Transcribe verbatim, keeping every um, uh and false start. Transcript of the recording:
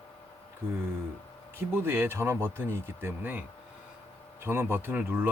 그 키보드에 전원 버튼이 있기 때문에 전원 버튼을 눌러.